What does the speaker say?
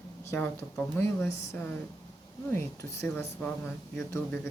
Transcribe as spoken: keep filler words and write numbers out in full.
Я ото помилася, ну і тусила з вами в Ютубі.